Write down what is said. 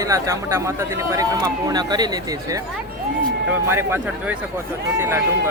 ચામુંડા માતાજીની પરિક્રમા પૂર્ણ કરી લીધી છે. તમે મારી પાછળ જોઈ શકો છો ચોટીલા ડુંગર.